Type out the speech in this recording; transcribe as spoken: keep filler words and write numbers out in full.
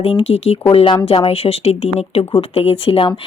দিন কি কি করলাম, জামাই ষষ্ঠীর দিন একটু ঘুরতে গেছিলাম।